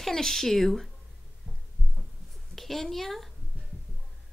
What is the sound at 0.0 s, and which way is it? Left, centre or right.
Speech, centre.